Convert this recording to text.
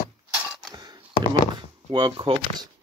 They look well cooked.